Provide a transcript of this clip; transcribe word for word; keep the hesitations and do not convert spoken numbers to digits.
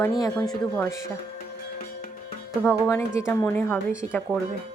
ভগবানই এখন শুধু ভরসা। তো ভগবানের যেটা মনে হবে সেটা করবে।